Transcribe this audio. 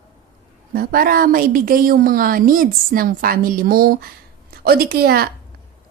Diba? Para maibigay yung mga needs ng family mo. O di kaya,